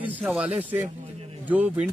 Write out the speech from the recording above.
इस हवाले से जो।